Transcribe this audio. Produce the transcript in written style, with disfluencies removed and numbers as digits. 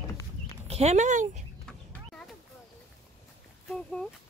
Come on.